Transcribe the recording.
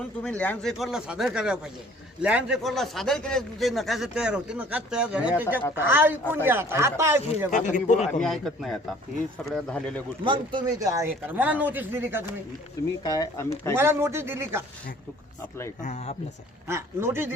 तुम्ही लँड रेकॉर्डला सादर करायला पाहिजे. लँड रेकॉर्डला सादर केले, तुमचे नकाशे तयार होते. नकाशे तयार झाले नाही, त्याच्या ऐकून घ्या आता, आता ऐकून घ्या. आता मी ऐकत नाही आता. ही सगळ्या झालेल्या गोष्टी. मग तुम्ही ते हे करा. मला नोटीस दिली का तुम्ही? तुम्ही काय, आम्ही काय? मला नोटीस दिली का? आपला आहे का? हा, आपला सर. हा, नोटीस.